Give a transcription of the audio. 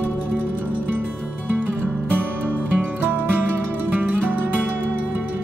(no speech)